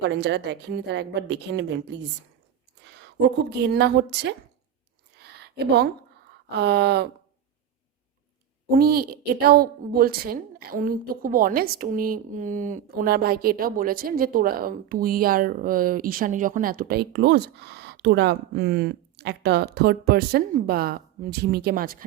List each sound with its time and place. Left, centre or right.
0.1 s a woman's voice: right
3.0 s a woman's voice: right
5.1 s a sound: right
6.6 s a woman's voice: right
8.7 s a woman's voice: right